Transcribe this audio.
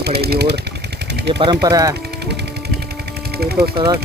पड़ेगी और ये परंपरा है, ये तो सदा।